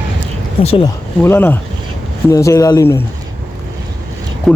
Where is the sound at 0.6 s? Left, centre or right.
Left.